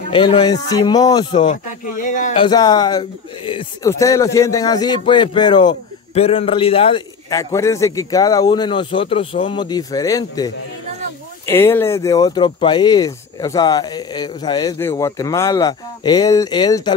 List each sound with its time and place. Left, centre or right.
0.1 s speech: centre
1.5 s speech: left
2.3 s speech: centre